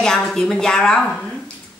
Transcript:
Giàu mà chịu mình giàu đâu.